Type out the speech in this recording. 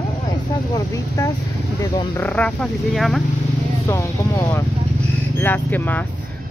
Estas gorditas de Don Rafa, así se llama, son como las que más.